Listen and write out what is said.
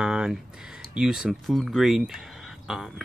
On, use some food grade.